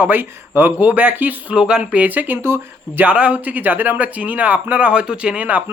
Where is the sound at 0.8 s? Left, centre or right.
Right.